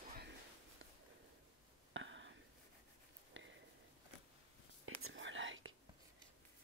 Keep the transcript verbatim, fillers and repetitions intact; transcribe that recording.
One. Um, it's more like.